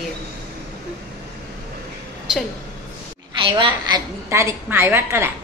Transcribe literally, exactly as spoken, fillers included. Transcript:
ચલો. આવ્યા આજની તારીખમાં આવ્યા ખરા.